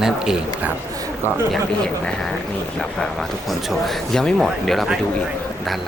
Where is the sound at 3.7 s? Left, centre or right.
Centre.